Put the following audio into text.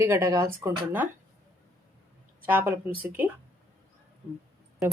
ఉల్లిగడ్డ కాల్చుకుంటున్నా చేపల పులుసుకి.